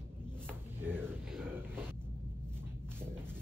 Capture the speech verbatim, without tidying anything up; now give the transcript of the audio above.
Very good.